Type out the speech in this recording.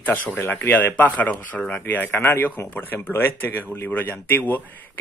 Sobre la cría de pájaros o sobre la cría de canarios, como por ejemplo este, que es un libro ya antiguo, que